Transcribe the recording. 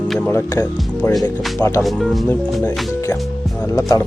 നമ്മളൊക്കെ പുഴയിലേക്ക് പടർന്ന് ഇങ്ങനെ ഇരിക്കുക. നല്ല തണുപ്പ്.